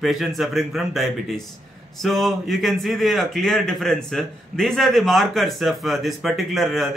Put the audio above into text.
Patient suffering from diabetes. So you can see the clear difference. These are the markers of this particular.